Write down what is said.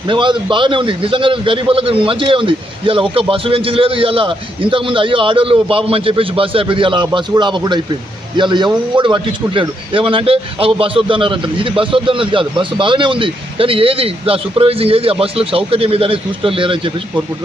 మేము అది బాగానే ఉంది, నిజంగా గరీబులకు మంచిగా ఉంది. ఇవాళ ఒక్క బస్సు పెంచింది లేదు. ఇవాళ ఇంతకుముందు అయ్యో ఆడోళ్ళు పాపం అని చెప్పేసి బస్సు అయిపోయింది. ఇలా ఆ బస్సు కూడా ఆపకుండా అయిపోయింది. ఇవాళ ఎవడు పట్టించుకుంటలేడు. ఏమనంటే ఆ బస్సు వద్దన్నారు అంటారు. ఇది బస్సు వద్దన్నది కాదు, బస్సు బాగానే ఉంది, కానీ ఏది ఆ సూపర్వైజింగ్ ఏది, ఆ బస్సులకు సౌకర్యం ఏది అనేది చూసడం లేరని చెప్పేసి కోరుకుంటున్నాను.